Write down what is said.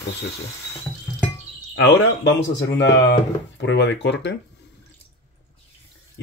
Proceso. Ahora vamos a hacer una prueba de corte.